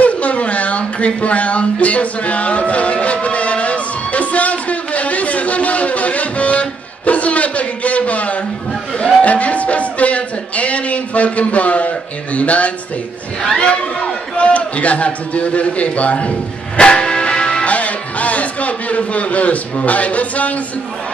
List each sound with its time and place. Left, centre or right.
0.0 s a sound: left
8.9 s speech: left
17.6 s speech: left